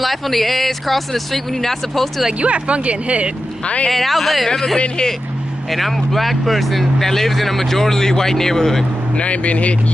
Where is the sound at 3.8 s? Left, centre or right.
Centre.